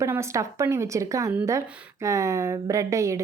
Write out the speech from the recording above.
இப்போ நம்ம ஸ்டஃப் பண்ணி வச்சுருக்க அந்த ப்ரெட்டை எடுத்து.